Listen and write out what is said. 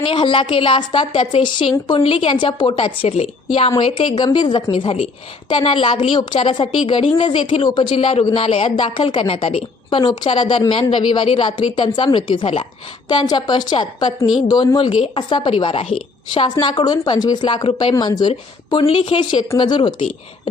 हल्ला केला असता त्याचे शिंग पुंडलिक यांच्या पोटात शिरले. यामुळे ते गंभीर जखमी झाले. त्यांना लागली उपचारासाठी गडहिंग्लज येथील उपजिल्हा रुग्णालयात दाखल करण्यात आले, पण उपचारादरम्यान रविवारी रात्री त्यांचा मृत्यू झाला. त्यांच्या पश्चात पत्नी, दोन मुलगे असा परिवार आहे. शासनाकडून 25 लाख रुपये मंजूर. पुंडलिक हे शेतमजूर होते.